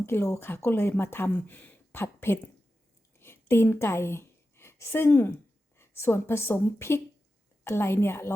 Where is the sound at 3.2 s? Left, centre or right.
Left.